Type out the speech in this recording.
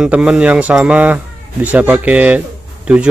Teman-teman yang sama bisa pakai 7.